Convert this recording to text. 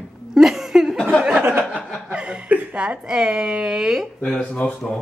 That's A. That's no snow.